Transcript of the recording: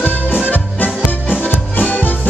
(no speech)